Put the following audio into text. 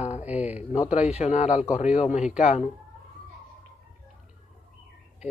No tradicional al corrido mexicano.